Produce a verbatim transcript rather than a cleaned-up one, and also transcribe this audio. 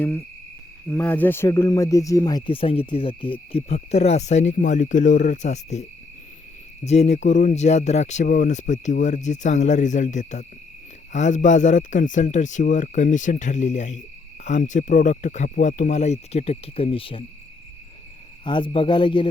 माझ्या शेड्यूलमध्ये जी माहिती सांगितली जाते ती फक्त रासायनिक मॉलिक्युलवरच असते, जेणेकरून ज्या द्राक्ष वनस्पतीवर जी चांगला रिझल्ट देतात. आज बाजारात कन्सल्टन्सीवर कमिशन ठरलेले आहे. आमचे प्रोडक्ट खपवा, तुम्हाला इतके टक्के कमिशन. आज बघायला गेलं.